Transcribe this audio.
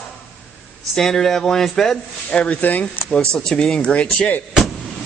Standard avalanche bed, everything looks to be in great shape.